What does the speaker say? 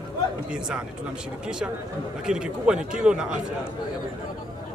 Mpinzani tunamshirikisha, lakini kikubwa ni kilo na afya ya bondia.